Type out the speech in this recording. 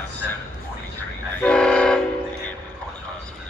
7:43 a.m. Again, we apologise for the